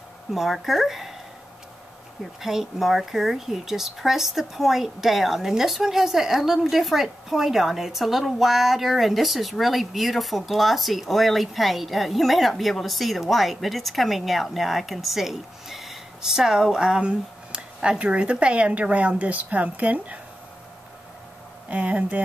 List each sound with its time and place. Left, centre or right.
0.3 s speech: centre
2.4 s speech: centre; by 20.2 s right
21.6 s speech: right